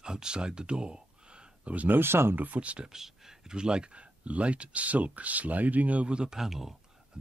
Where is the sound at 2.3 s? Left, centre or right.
Right.